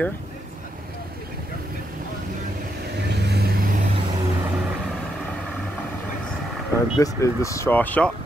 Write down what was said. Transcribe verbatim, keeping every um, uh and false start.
Here. And this is the straw shop.